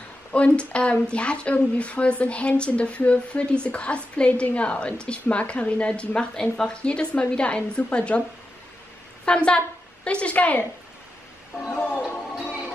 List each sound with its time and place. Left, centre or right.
0.3 s speech: centre
9.2 s a woman's voice: centre
11.7 s music: left